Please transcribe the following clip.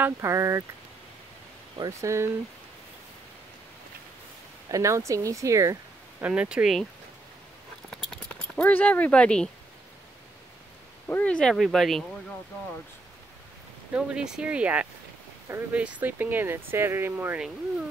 Dog park. Orson announcing he's here on the tree. Where's everybody? Where is everybody? Calling all dogs. Nobody's here yet. Everybody's sleeping in. It's Saturday morning.